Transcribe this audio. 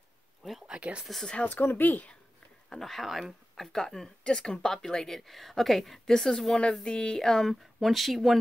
Well, I guess this is how it's going to be. I don't know how I've gotten discombobulated. Okay, this is one of the one sheet, one